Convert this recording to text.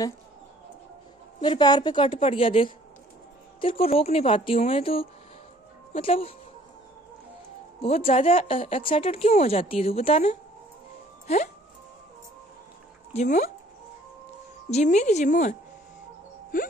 मेरे पैर पे कट पड़ गया, देख। तेरे को रोक नहीं पाती हूँ मैं तो, मतलब बहुत ज्यादा एक्साइटेड क्यों हो जाती है तू, बताना है? जिम्मू, जिम्मी की जिम्मू है?